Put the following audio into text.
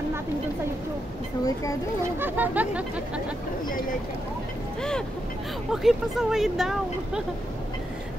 Natin dun sa YouTube. Pasaway ka doon. Okay, pasaway daw.